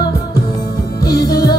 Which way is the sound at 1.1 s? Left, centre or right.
Centre.